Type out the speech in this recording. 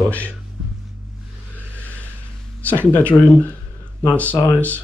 Second bedroom, nice size.